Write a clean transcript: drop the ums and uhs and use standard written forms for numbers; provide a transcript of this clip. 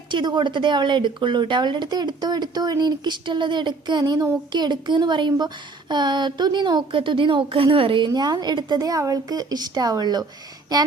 ചെയ്ത് കൊടുത്തതേ അവൾ എടുക്കുള്ളൂ കേട്ടോ. അവളുടെ അടുത്ത് എടുത്തോ എടുത്തോ, എനിക്കിഷ്ടമുള്ളത് എടുക്കുക, നീ നോക്കി എടുക്കുക എന്ന് പറയുമ്പോൾ തുന്നി നോക്കുക തുന്നി നോക്കുക എന്ന് പറയും. ഞാൻ എടുത്തതേ അവൾക്ക് ഇഷ്ടമാവുള്ളൂ. ഞാൻ.